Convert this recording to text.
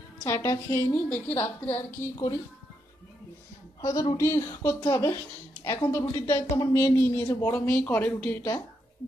চাটা খেয়ে নিই, দেখি রাত্রে আর কি করি, হয়তো রুটি করতে হবে। এখন তো রুটির দায়িত্ব আমার মেয়ে নিয়ে নিয়েছে, বড় মেয়ে করে রুটিটা।